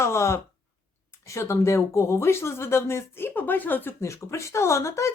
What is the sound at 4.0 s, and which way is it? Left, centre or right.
Speech, left.